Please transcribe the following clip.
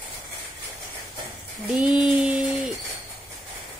D.